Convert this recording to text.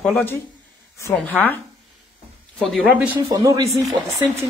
Apology from her for the rubbishing for no reason, for the same thing.